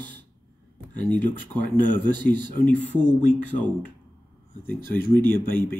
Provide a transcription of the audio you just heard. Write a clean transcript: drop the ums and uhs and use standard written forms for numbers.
And he looks quite nervous. He's only 4 weeks old, I think, so he's really a baby.